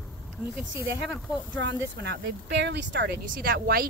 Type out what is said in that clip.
And you can see they haven't drawn this one out. They've barely started. You see that white?